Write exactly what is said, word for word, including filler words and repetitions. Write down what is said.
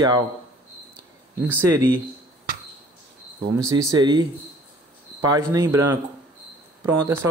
Inserir. Vamos inserir página em branco. Pronto, é só.